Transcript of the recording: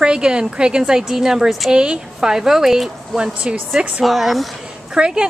Kragen. Kragen's ID number is A5081261. Kragen